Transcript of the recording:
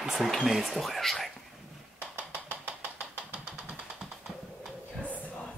Is de Kinner jetzt doch erschrecken.